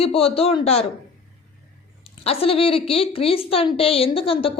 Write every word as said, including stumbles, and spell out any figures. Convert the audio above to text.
పోతూ ఉంటారు. అసలు వీరికి క్రీస్తు అంటే ఎందుకంత?